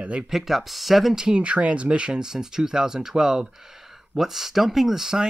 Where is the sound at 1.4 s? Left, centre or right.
Right.